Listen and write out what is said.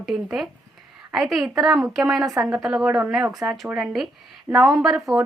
14th. అయితే ఇతర ముఖ్యమైన సంగతులు కూడా ఉన్నాయి, ఒకసారి చూడండి. నవంబర్ 14.